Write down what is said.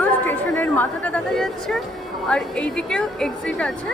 স্টেশনের মাথাটা দেখা যাচ্ছে, আর এইদিকেও এক্সিট আছে।